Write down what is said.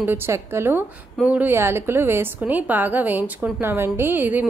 2 చెక్కలు, 3 యాలకులు వేసుకుని బాగా వేయించుకుంటున్నామండి. ఇది.